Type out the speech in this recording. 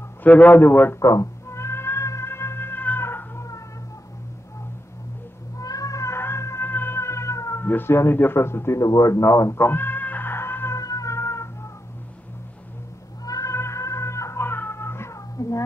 Figure out the word come. You see any difference between the word now and come? No.